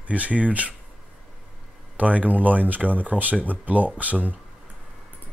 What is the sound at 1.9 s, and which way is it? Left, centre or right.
Speech, right.